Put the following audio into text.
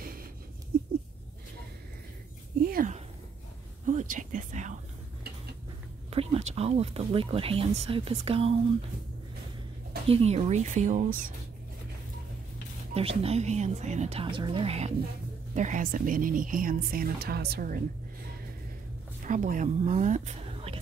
Yeah. Oh, look, check this out. Pretty much all of the liquid hand soap is gone. You can get refills. There's no hand sanitizer. There hasn't been any hand sanitizer in probably a month. Like